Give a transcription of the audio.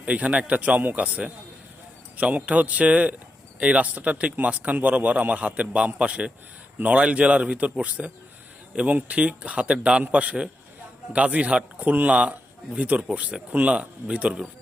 এইখানে একটা চমক আছে। চমকটা হচ্ছে এই রাস্তাটা ঠিক মাঝখান বরাবর আমার হাতের বাম পাশে নড়াইল জেলার ভিতর পড়ছে এবং ঠিক হাতের ডান পাশে গাজীরহাট খুলনা ভিতর পড়ছে, খুলনা ভিতর।